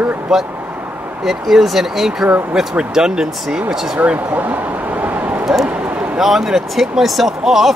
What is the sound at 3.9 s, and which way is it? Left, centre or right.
Speech, right.